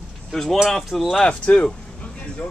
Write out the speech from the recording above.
There's one off to the left too.